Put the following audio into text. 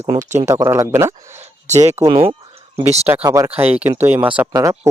কোনো চিন্তা করা লাগবে না। যে কোনো 20টা খাবার খাইয়ে কিন্তু এই মাছ আপনারা।